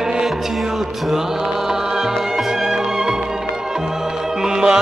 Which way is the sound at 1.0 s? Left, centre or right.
Centre.